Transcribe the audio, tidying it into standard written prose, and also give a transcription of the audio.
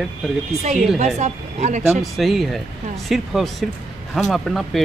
प्रगतिशील है, एकदम सही है। हाँ। सिर्फ और सिर्फ हम अपना।